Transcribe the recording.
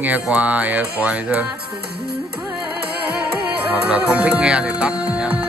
Nghe qua equalizer hoặc là không thích nghe thì tắt nhá.